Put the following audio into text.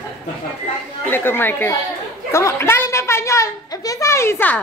Look at Marker. ¿Cómo? Dale en español. Empieza, Isa.